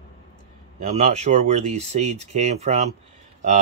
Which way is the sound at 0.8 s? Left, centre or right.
Right.